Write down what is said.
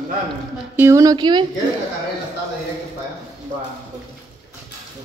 Y uno aquí, ve. ¿Quieres que agarré las tablas directo para allá? Va.